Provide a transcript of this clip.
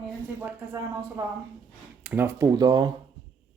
Mniej więcej Władka zaanonsowałam. Na wpół do.